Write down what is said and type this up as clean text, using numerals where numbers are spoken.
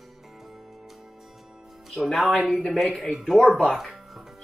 So now I need to make a door buck.